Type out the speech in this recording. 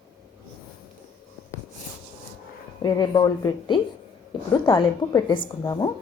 వేరే బౌల్ పెట్టి ఇప్పుడు తాలింపు పెట్టేసుకుందాము.